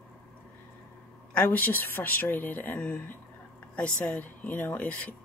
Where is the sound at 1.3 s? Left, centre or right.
Left.